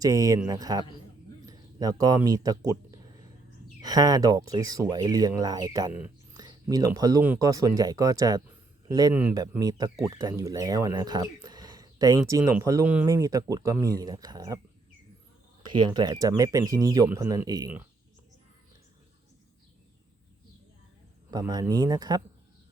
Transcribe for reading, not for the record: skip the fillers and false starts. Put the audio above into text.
เจนนะครับ แล้วก็มีตะกรุด 5 ดอกสวยๆเรียงรายกัน มีหลวงพ่อลุ่งก็ส่วนใหญ่ก็จะเล่นแบบมีตะกรุดกันอยู่แล้วนะครับ แต่จริงๆหลวงพ่อลุ่งไม่มีตะกรุดก็มีนะครับ เพียงแต่จะไม่เป็นที่นิยมเท่านั้นเอง ประมาณนี้นะครับ